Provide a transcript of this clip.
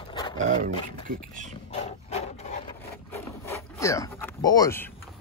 Ivan with some cookies. Yeah, boys.